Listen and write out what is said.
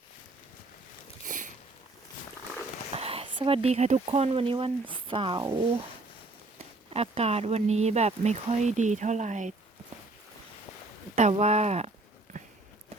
สวัสดีค่ะทุกคนวันนี้วันเสาร์ อากาศวันนี้แบบไม่ค่อยดีเท่าไหร่ แต่ว่า